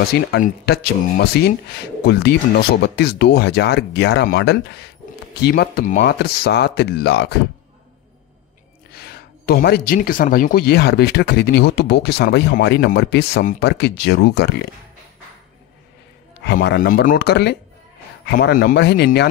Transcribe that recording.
Machine, untouch machine, Kuldeep 932 2011 model, कीमत मात्र 7 लाख। तो हमारे जिन किसान भाइयों को ये हार्वेस्टर खरीदनी हो तो वो किसान भाई हमारे नंबर पे संपर्क जरूर कर लें। हमारा नंबर नोट कर लें। हमारा नंबर है 99।